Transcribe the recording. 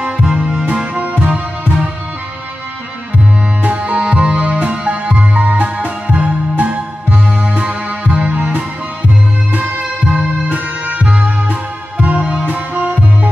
(no speech)